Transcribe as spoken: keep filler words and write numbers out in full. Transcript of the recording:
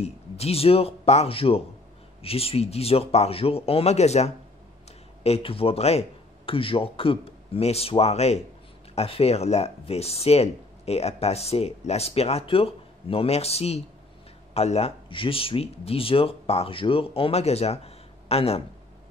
dix heures par jour. Je suis dix heures par jour au magasin. Et tu voudrais que j'occupe mes soirées à faire la vaisselle et à passer l'aspirateur? Non merci. قال لها je suis dix heures par jour au magasin. أنا.